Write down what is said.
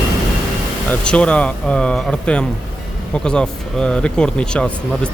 Вчора Артем показав рекордний час на дистанції.